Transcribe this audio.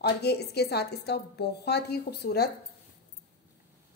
और ये इसके साथ इसका बहुत ही खूबसूरत।